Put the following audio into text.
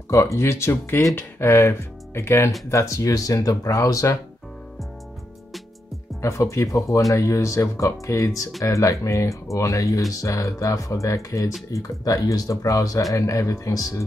Got YouTube Kid, again, that's used in the browser. For people who want to use, they've got kids like me who want to use that for their kids, that use the browser and everything's